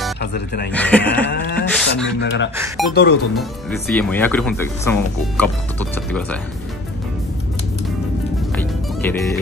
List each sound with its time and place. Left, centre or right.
0.2 s speech: left
0.7 s speech: centre
1.2 s a sound: left
1.7 s speech: centre
2.9 s a sound: left
3.9 s speech: centre
8.5 s music: centre